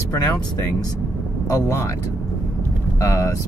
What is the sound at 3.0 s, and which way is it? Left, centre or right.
Speech, left.